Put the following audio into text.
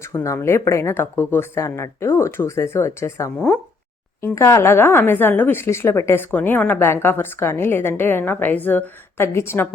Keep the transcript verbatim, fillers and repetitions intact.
తెచ్చుకుందాంలే ఎప్పుడైనా తక్కువకు వస్తే అన్నట్టు చూసేసి వచ్చేసాము. ఇంకా అలాగా అమెజాన్లో విష్ లిస్ట్లో పెట్టేసుకొని ఏమన్నా బ్యాంక్ ఆఫర్స్ కానీ లేదంటే ఏమైనా ప్రైస్ తగ్గించినప్పుడు.